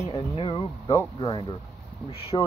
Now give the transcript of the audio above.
A new belt grinder. Let me show